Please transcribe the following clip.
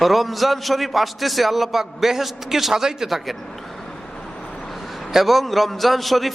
রমজান শরীফ আসতেছে, আল্লাহ পাক বেহেশতকে সাজাইতে থাকেন এবং রমজান শরীফ।